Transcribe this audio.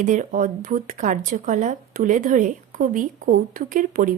এদের অদ্ভুত কার্যকলাপ তুলে ধরে কবি কৌতুকের।